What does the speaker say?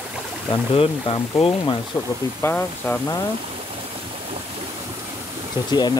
Tandon tampung masuk ke pipa sana, jadi.